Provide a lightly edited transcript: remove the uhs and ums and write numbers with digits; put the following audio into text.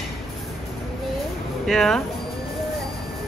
Yeah.